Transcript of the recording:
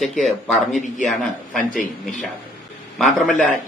പറഞ്ഞിരിക്കുകയാണ് സഞ്ജയ് നിഷാദ്. മാത്രമല്ല,